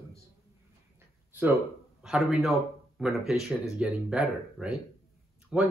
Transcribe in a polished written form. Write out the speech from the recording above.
So how do we know when a patient is getting better, right? One